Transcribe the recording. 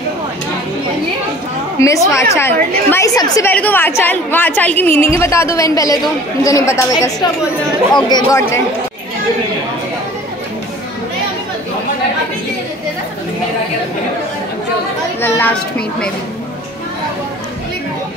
Miss वाचाल भाई, सबसे पहले तो वाचाल, वाचाल की मीनिंग ही बता दो बहन पहले तो, मुझे नहीं पता because. Okay got it. The last meet maybe.